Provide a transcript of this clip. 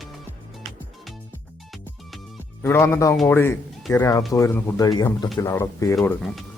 ഇവിടെ വന്നിട്ട് നമുക്ക് ഓടി കയറി അകത്ത് പോയിരുന്ന് ഫുഡ് കഴിക്കാൻ പറ്റത്തില്ല, അവിടെ പേര് കൊടുക്കണം.